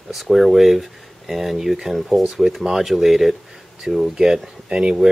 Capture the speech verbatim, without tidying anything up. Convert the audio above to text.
a square wave, and you can pulse width modulate it to get anywhere.